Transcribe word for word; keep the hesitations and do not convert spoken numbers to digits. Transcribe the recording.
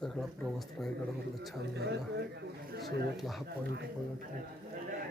सगळा प्रवास रायगडावरला छान झाला. शेवटला हा पॉईंट बघा.